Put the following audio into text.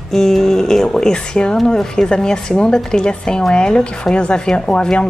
E esse ano eu fiz a minha segunda trilha sem o Hélio, que foi o avião.